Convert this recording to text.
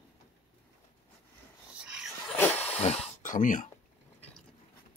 あ、紙や。